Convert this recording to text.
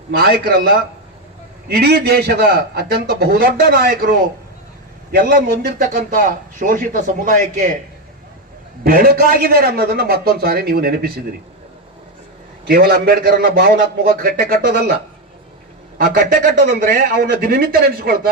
ನಾಯಕರಲ್ಲ, ಇಡೀ ದೇಶದ ಅತ್ಯಂತ ಬಹುದೊಡ್ಡ ನಾಯಕರು, ಎಲ್ಲ ನೊಂದಿರ್ತಕ್ಕಂಥ ಶೋಷಿತ ಸಮುದಾಯಕ್ಕೆ ಬೆಳಕಾಗಿದ್ದಾರೆ ಅನ್ನೋದನ್ನ ಮತ್ತೊಂದು ಸಾರಿ ನೀವು ನೆನಪಿಸಿದಿರಿ. ಕೇವಲ ಅಂಬೇಡ್ಕರನ್ನ ಭಾವನಾತ್ಮಕ ಕಟ್ಟೆ ಕಟ್ಟೋದಲ್ಲ, ಆ ಕಟ್ಟೆ ಕಟ್ಟೋದಂದ್ರೆ ಅವನ್ನ ದಿನನಿತ್ಯ ನೆನೆಸ್ಕೊಳ್ತಾ.